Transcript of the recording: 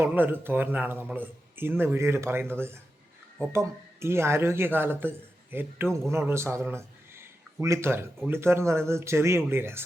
ഉള്ളൊരു തോരനാണ് നമ്മൾ ഇന്ന് വീഡിയോയിൽ പറയുന്നത്. ഒപ്പം ഈ ആരോഗ്യകാലത്ത് ഏറ്റവും ഗുണമുള്ളൊരു സാധനമാണ് ഉള്ളിത്തോരൻ. ഉള്ളിത്തോരൻ എന്ന് പറയുന്നത് ചെറിയ ഉള്ളിയുടെ.